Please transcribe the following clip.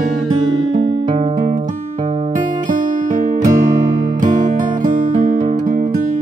(no speech)